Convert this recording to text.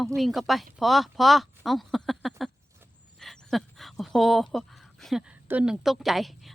วิ่งเข้าไป พอ พอ เอา โอ้โห ตัวหนึ่งตกใจ